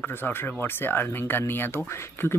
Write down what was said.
Microsoft reward से earning करनी है तो, क्योंकि।